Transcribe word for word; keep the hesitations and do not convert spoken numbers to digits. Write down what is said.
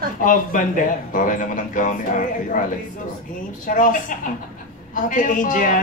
Of Bandera. Taray naman ang gown ni Ate Sorry, I don't play Alex. those games. Charos! Okay, Hello po. Angel.